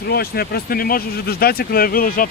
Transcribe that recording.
Срочно, я просто не можу вже дождатися, коли я виложу.